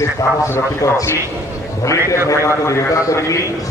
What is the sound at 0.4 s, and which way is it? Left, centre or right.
A man's voice, left.